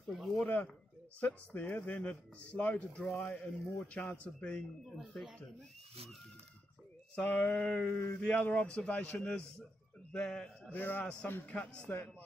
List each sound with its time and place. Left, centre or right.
0.0 s speech: centre
1.2 s speech: left
7.2 s speech: left
7.9 s a man's voice: left
10.7 s speech: left
11.4 s a man's voice: centre